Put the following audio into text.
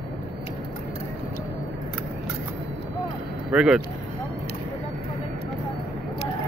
Very good.